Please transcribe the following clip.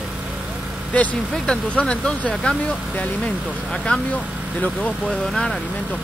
Desinfectan tu zona entonces a cambio de alimentos, a cambio de lo que vos podés donar, alimentos.